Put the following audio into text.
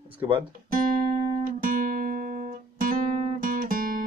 उसके बाद।